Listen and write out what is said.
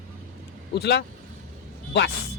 उचला, बस.